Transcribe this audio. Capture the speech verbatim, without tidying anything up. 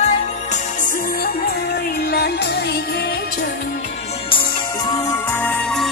Giữa nơi là nơi thế trần.